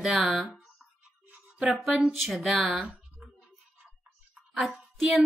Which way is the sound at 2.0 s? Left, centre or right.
Centre.